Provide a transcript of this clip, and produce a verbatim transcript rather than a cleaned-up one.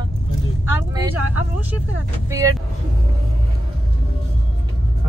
हाँ जी। आपको कहीं जा, आप रोज शेव कराते हो? बियर्ड।